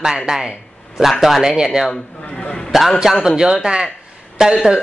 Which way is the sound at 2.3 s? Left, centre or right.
Left.